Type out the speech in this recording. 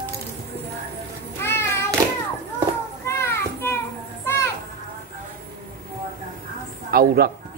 Ayo buka cepat. Aurak.